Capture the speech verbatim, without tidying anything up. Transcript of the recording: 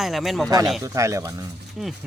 แล้วแม่นบ่พ่อนี่ สุดท้ายแล้วบัดนึง อื้อ